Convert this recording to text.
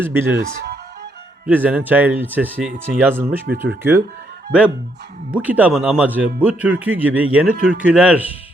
Biliriz. Rize'nin Çayeli ilçesi için yazılmış bir türkü ve bu kitabın amacı bu türkü gibi yeni türküler.